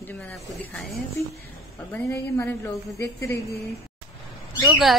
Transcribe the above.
जो मैंने आपको दिखाए हैं अभी। और बने रहिए हमारे ब्लॉग में, देखते रहिए। तो।